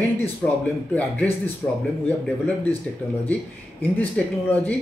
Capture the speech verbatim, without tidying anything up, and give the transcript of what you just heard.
This problem, to address this problem, we have developed this technology. In this technology,